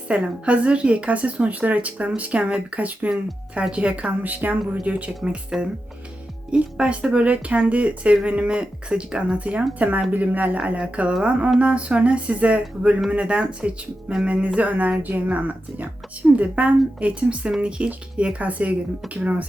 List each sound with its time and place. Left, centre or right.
0.1 s a woman's voice: right
4.2 s a woman's voice: right
6.5 s a woman's voice: right